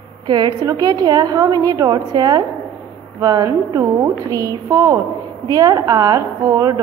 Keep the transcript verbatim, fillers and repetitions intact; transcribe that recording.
Kids, look at here. How many dots here? One, two, three, four. There are four dots.